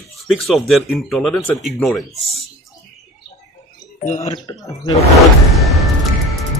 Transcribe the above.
Speaks of their intolerance and ignorance. আরেকটা।